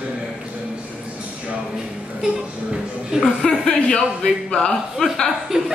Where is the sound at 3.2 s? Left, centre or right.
Centre.